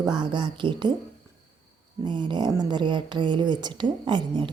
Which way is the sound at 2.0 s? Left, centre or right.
Centre.